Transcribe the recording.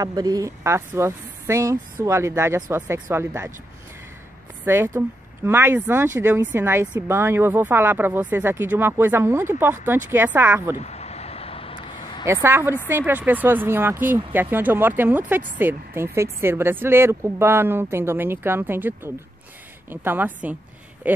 Abrir a sua sensualidade, a sua sexualidade, certo? Mas antes de eu ensinar esse banho, eu vou falar para vocês aqui de uma coisa muito importante, que é essa árvore. Essa árvore, sempre as pessoas vinham aqui, que aqui onde eu moro tem muito feiticeiro. Tem feiticeiro brasileiro, cubano, tem dominicano, tem de tudo. Então, assim,